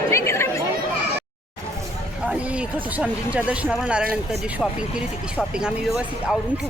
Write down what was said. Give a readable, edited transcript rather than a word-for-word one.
आणि खाटूश्यामजींच्या दर्शनावरून आल्यानंतर जी शॉपिंग केली होती, ती शॉपिंग आम्ही व्यवस्थित आवरून ठेवली.